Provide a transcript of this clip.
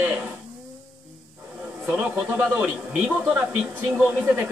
その言葉通り見事なピッチングを見せてく。